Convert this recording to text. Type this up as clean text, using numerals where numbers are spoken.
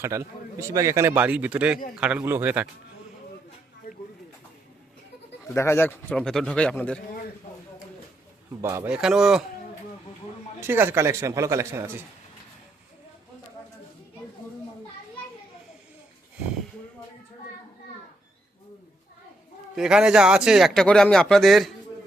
খাটাল বেশিরভাগ এখানে বাড়ির ভিতরে খাটালগুলো হয়ে থাকে। তো দেখা যাক, চলো ভেতর ঢোকাই আপনাদের। বাবা, এখানেও ঠিক আছে কালেকশন, ভালো কালেকশন আছে। তো এখানে যা আছে একটা করে আমি আপনাদের।